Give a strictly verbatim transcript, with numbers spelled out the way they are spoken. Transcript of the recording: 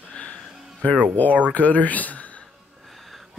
Pair of wire cutters.